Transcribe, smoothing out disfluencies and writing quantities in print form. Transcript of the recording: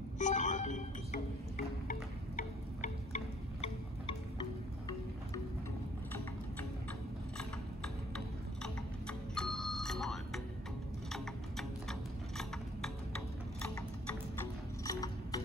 Start.